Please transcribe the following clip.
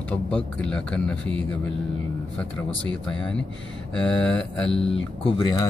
مطبق اللي أكلنا فيه قبل فترة بسيطة يعني. الكوبري هذا.